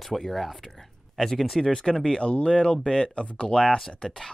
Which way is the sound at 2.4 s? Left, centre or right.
Left.